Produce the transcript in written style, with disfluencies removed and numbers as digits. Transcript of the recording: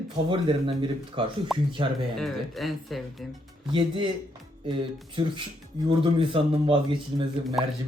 Favorilerimden biri karşı Hünkar Beğendi. Evet, en sevdiğim. 7 Türk yurdum insanının vazgeçilmezi mercimek.